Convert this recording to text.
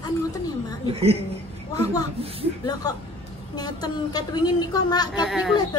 Kan ngoten ya, Mak, niku. Wah, wah. Lah kok ngeten ket wingi niku, Mak, ket niku lek.